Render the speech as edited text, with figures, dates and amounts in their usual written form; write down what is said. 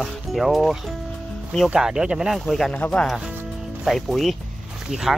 เดี๋ยว มีโอกาสเดี๋ยวจะมานั่งคุยกันนะครับว่า ใส่ปุ๋ย กี่ครั้ง